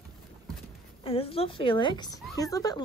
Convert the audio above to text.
And this is little Felix. He's a little bit